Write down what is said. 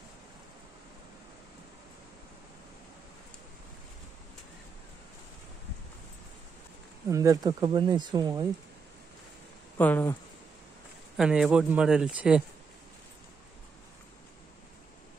અંદર તો ખબર નહીં શું હોય, પણ આને એવોર્ડ મળેલ છે.